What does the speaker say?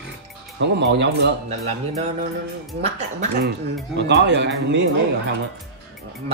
Không có mồi nhóc nữa. Là làm như nó mắc á, mắc. Ừ. Mà có giờ ăn miếng miếng rồi không á.